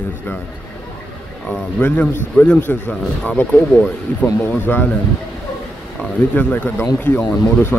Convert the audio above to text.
Is that Williams is a Abaco boy. He from Bones Island. He's just like a donkey on motorcycle.